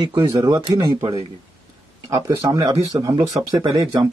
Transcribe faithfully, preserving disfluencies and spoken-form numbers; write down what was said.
कोई जरूरत ही नहीं पड़ेगी। आपके सामने अभी हम लोग सबसे पहले एग्जाम्पल।